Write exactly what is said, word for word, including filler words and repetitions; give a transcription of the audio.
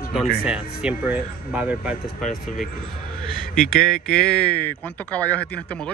Ok. Donde sea, siempre va a haber partes para estos vehículos. ¿Y qué, qué, cuántos caballajes tiene este motor?